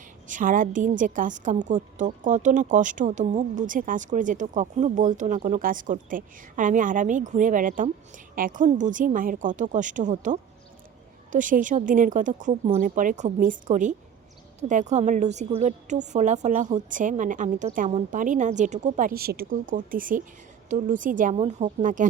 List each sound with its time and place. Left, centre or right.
0.3 s a woman's voice: right